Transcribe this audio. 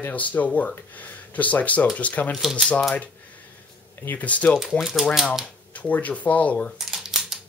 And it'll still work, just like so. Just come in from the side, and you can still point the round towards your follower.